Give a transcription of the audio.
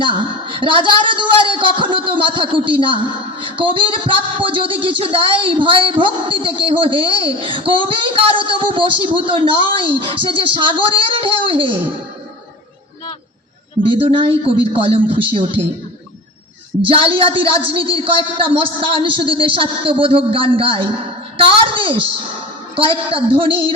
না, রাজার দুয়ারে কখনো তো মাথা কুটি না। কবির প্রাপ্য যদি কিছু দেয় ভয়ে ভক্তিতে কেহ হে, কবি কারো তবু বশীভূত নয়, সে যে সাগরের ঢেউ হে। বেদনায় কবির কলম ফুঁসে ওঠে। জালিয়াতি রাজনীতির কয়েকটা মস্তান শুধু দেশাত্মবোধক গান গায়। কার দেশ? কয়েকটা ধনীর।